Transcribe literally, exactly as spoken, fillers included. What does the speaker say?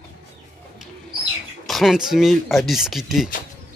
trente mille à discuter.